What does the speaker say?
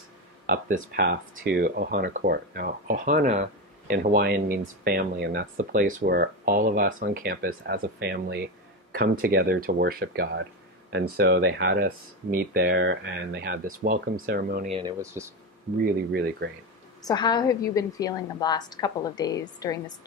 Up this path to Ohana Court. Now, Ohana in Hawaiian means family, and that's the place where all of us on campus as a family come together to worship God. And so they had us meet there, and they had this welcome ceremony, and it was just really, really great. So how have you been feeling the last couple of days during this